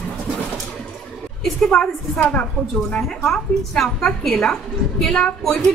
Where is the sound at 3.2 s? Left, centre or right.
Centre.